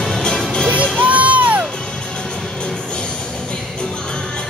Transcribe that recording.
Chico!